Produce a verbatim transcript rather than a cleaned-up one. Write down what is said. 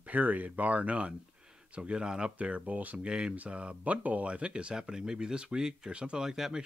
Period, bar none. So get on up there, bowl some games. Uh, Bud Bowl, I think, is happening maybe this week or something like that. Make